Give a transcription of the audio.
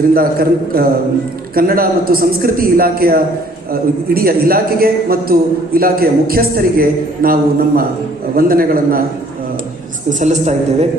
ಇದರಿಂದ ಕನ್ನಡ ಮತ್ತು ಸಂಸ್ಕೃತಿ ಇಲಾಖೆಯ ಇಡೀ ಇಲಾಖೆಗೆ ಮತ್ತು ಇಲಾಖೆಯ ಮುಖ್ಯಸ್ಥರಿಗೆ ನಾವು ನಮ್ಮ ವಂದನೆಗಳನ್ನು ಸಲ್ಲಿಸ್ತಾ ಇದ್ದೇವೆ.